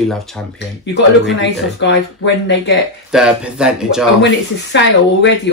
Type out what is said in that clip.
Love Champion. You've got to look on ASOS, guys, when they get the percentage off. And when it's a sale already.